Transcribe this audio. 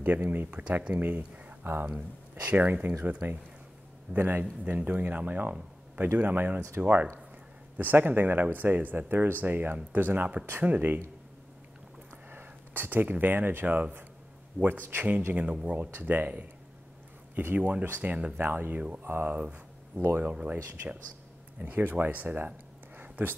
Forgiving me, protecting me, sharing things with me, than doing it on my own. If I do it on my own, it's too hard. The second thing that I would say is that there's an opportunity to take advantage of what's changing in the world today if you understand the value of loyal relationships. And here's why I say that. There's